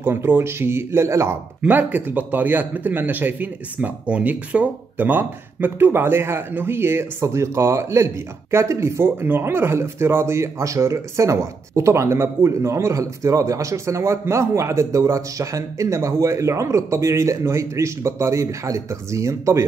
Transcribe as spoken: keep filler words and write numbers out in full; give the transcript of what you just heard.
Control شيء للألعاب. ماركة البطاريات مثل ما لنا شايفين اسمها اونيكسو، تمام، مكتوب عليها انه هي صديقة للبيئة. كاتب لي فوق انه عمرها الافتراضي عشر سنوات، وطبعا لما بقول انه عمرها الافتراضي عشر سنوات ما هو عدد دورات الشحن، إنما هو العمر الطبيعي، لأنه هي تعيش البطارية بحالة تخزين طبيعي.